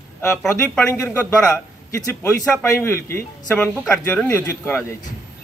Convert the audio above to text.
ପ୍ରଦୀପ ପାଣିଗ୍ରାହୀଙ୍କ ଦ୍ୱାରା କିଛି ପଇସା ପାଇଁ ବୋଲିକି ସେମାନଙ୍କୁ କାର୍ଯ୍ୟରେ ନିୟୋଜିତ କରାଯାଇଛି।